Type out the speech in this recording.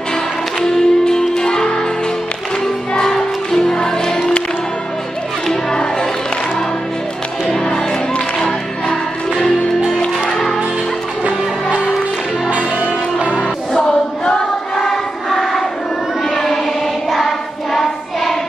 Som totes marronetes i estem.